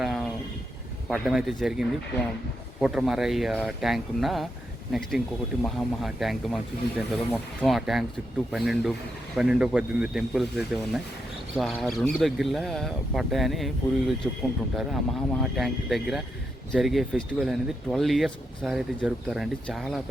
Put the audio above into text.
పడ్డం అయితే జరిగింది. పోట్రమరై ట్యాంక్ ఉన్న నెక్స్ట్ ఇంకొకటి మహామహా ట్యాంక్ మనం చూపించాం కదా. మొత్తం ఆ ట్యాంక్ చుట్టూ 12, 18 టెంపుల్స్ అయితే ఉన్నాయి. సో ఆ రెండు దగ్గరలో పడ్డాయని పూర్వీకులు చెప్పుకుంటుంటారు. ఆ మహామహా ట్యాంక్ దగ్గర జరిగే ఫెస్టివల్ అనేది 12 ఇయర్స్ ఒకసారి అయితే జరుపుతారండి. చాలా.